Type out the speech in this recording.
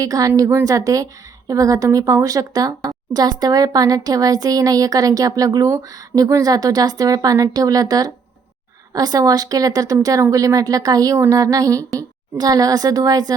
घाण निघून जाते. हे बघा, तुम्ही पाहू शकता. जास्त वेळ पाण्यात ठेवायचंही नाही आहे, कारण की आपला ग्लू निघून जातो जास्त वेळ पाण्यात ठेवला तर. असं वॉश केलं तर तुमच्या रंगोली मॅटला काही होणार नाही. झालं, असं धुवायचं.